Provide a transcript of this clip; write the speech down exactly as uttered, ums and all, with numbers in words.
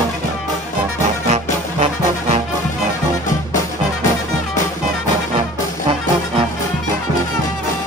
(no speech)